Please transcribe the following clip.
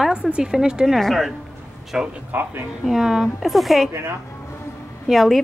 While since you finished dinner. Started choking, coughing. Yeah, it's okay. Okay now? Yeah, leave.